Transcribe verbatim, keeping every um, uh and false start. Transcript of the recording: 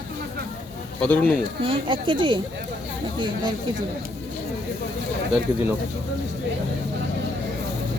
কতটুকু নেবো? হুম, এক কেজি নাকি দেড় কেজি? দেড় কেজি নাও।